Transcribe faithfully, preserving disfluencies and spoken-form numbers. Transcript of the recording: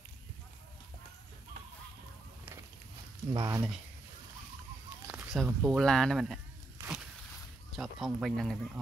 បាទនេះសើកំពូលឡានហ្នឹងមែនចប់ផងវិញហ្នឹងឯង។